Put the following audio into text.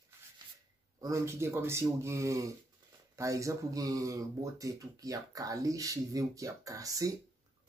Ou menm ki gen kòmsi ou gen, pa egzanp, ou gen bò tèt ou ki ap kale, cheve ou ki ap kase.